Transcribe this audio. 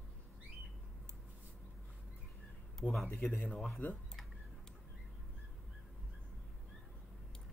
وبعد كده هنا واحدة.